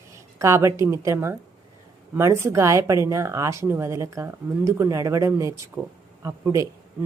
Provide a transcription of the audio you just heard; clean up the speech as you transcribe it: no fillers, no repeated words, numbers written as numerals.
కాబట్టి మిత్రమా, మనసు గాయపడిన ఆశను వదలక ముందుకు నడవడం నేర్చుకో. అప్పుడే.